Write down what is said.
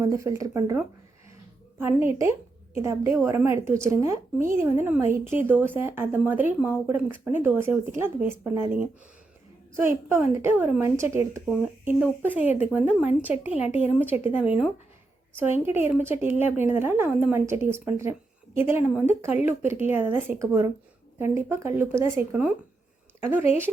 வந்து ஃபில்டர் பண்ணுறோம். பண்ணிவிட்டு இதை அப்படியே உரமாக எடுத்து வச்சுருங்க. மீதி வந்து நம்ம இட்லி, தோசை அந்த மாதிரி மாவு கூட மிக்ஸ் பண்ணி தோசையை ஊற்றிக்கலாம். அது வேஸ்ட் பண்ணாதீங்க. ஸோ இப்போ வந்துட்டு ஒரு மண் சட்டி எடுத்துக்கோங்க. இந்த உப்பு செய்கிறதுக்கு வந்து மண் சட்டி இல்லாட்டி இரும்பு சட்டி தான் வேணும். ஸோ என்கிட்ட இரும்பு சட்டி இல்லை அப்படின்றதெல்லாம் நான் வந்து மண் சட்டி யூஸ் பண்ணுறேன். இதில் நம்ம வந்து கல் உப்பு இருக்கு இல்லையா, அதை தான் சேர்க்க போகிறோம். கண்டிப்பாக கல் உப்பு தான் சேர்க்கணும். அதுவும் ரேஷன்.